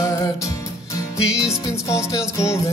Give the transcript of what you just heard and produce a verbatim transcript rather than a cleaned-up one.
He spins false tales for.